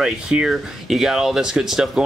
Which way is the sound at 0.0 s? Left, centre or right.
Centre.